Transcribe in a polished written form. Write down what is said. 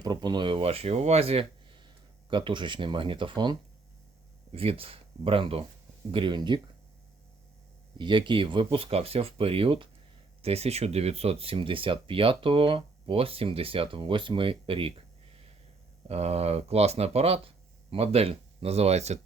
Пропоную вашій увазі катушечний магнітофон від бренду Grundig, який випускався в період 1975 по 78 рік. Класний апарат. Модель називається.